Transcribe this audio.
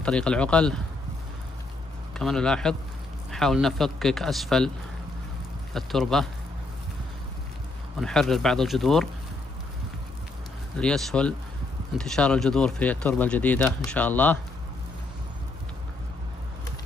طريق العقل. كما نلاحظ نحاول نفكك أسفل التربة ونحرر بعض الجذور ليسهل انتشار الجذور في التربة الجديدة إن شاء الله.